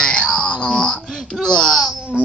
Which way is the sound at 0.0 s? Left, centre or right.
Left.